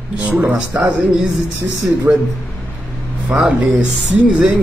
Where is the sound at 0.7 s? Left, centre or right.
Right.